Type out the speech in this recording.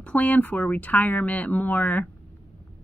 Plan for retirement more.